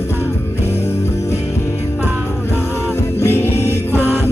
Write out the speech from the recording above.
มีความ